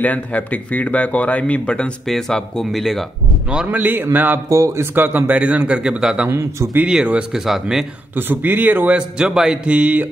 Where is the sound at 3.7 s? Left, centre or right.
Right.